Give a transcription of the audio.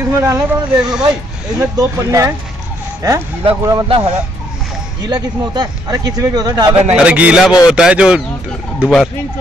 इसमें डालना पड़ेगा, देख लो भाई, इसमें 2 पन्ने हैं। हैं? गीला कूड़ा मतलब हरा। गीला किसमें होता है? अरे किसमें भी होता है, डाल दो। अरे गीला वो होता है जो दोबारा।